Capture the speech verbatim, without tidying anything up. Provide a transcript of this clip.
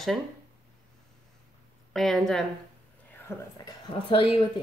And um, hold on a sec. I'll tell you what the